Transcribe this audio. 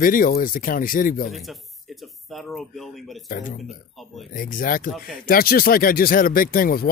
Video is the County City Building. It's a federal building, but it's open to the public. Exactly. Okay, that's just like I just had a big thing with.